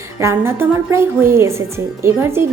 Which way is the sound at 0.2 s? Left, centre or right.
Centre.